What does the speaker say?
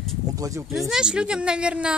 Он платил Ну, знаешь, людям, наверное,